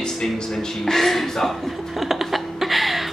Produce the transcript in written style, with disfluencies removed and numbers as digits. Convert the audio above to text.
Things, then she slips up.